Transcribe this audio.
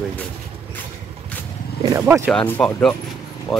Ini pojokan pondok.